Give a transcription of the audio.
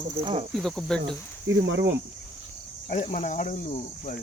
ఇది ఒక బెడ్. ఇది మరువం. అదే మన ఆడోళ్ళు.